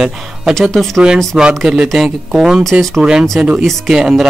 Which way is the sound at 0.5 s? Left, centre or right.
Centre.